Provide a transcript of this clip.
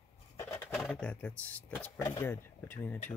Look at that. That's pretty good between the two.